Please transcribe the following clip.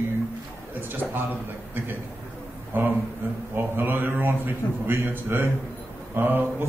It's just part of the gig. Well, hello everyone. Thank you for being here today. With